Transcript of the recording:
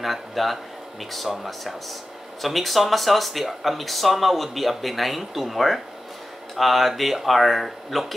Not the myxoma cells. So myxoma cells, a myxoma would be a benign tumor. They are located